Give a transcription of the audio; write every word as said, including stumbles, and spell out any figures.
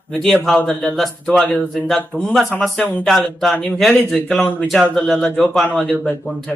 ದ್ವಿತೀಯ ಭಾವದಲ್ಲೆಲ್ಲ ಸ್ಥಿತವಾಗಿರೋದ್ರಿಂದ ತುಂಬಾ ಸಮಸ್ಯೆ ಉಂಟಾಗುತ್ತಾ? ನೀವು ಹೇಳಿದ್ರಿ ಕೆಲವೊಂದು ವಿಚಾರದಲ್ಲೆಲ್ಲ ಜೋಪಾನವಾಗಿರ್ಬೇಕು ಅಂತ.